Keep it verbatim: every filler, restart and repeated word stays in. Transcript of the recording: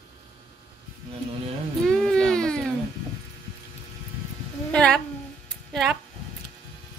Ano nyo yan? Mm. Sarap. Sarap.